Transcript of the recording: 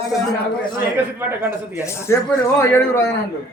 నువ్వు ఎనక సుత్తి పట్ట గంట సుత్తి కానీ. చెప్పు ఓ ఏడుగురు వదనాలు.